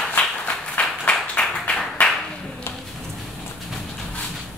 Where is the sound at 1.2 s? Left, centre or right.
Centre.